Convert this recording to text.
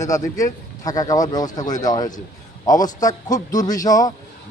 তাদেরকে থাকা খাওয়ার ব্যবস্থা করে দেওয়া হয়েছে। অবস্থা খুব দুর্বিষহ।